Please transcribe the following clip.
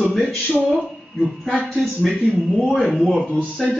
So make sure you practice making more and more of those sentences.